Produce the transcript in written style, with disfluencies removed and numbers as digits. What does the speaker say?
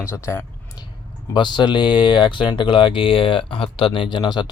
ಅನಿಸುತ್ತೆ. ಬಸ್ಸಲ್ಲಿ ಆಕ್ಸಿಡೆಂಟ್ಗಳಾಗಿ 10-15 ಜನ ಸತ್ತು.